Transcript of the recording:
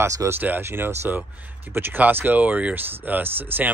Costco stash, you know, so you put your Costco or your Sam's.